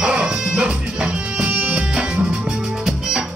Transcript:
Alors, merci.